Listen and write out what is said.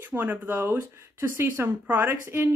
One of those to see some products in